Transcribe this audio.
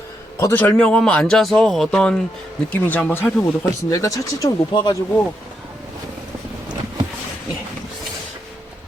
거두절미하고 한번 앉아서 어떤 느낌인지 한번 살펴보도록 하겠습니다. 일단 차체 좀 높아가지고 예.